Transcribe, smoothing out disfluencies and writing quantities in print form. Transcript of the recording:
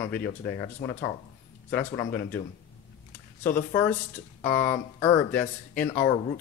Video today. I just want to talk. So that's what I'm going to do. So the first herb that's in our root